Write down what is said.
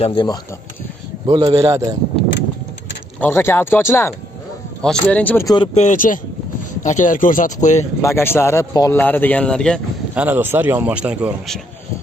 Demoqda. Bo'laveradi. Orqa kalitga ochiladimi? Ochib beringchi, bir ko'rib qo'yaychi. Akalar, ko'rsatib qo'yay, bagajlari, pollari deganlarga. Ana do'stlar, yonboshdan ko'rinishi.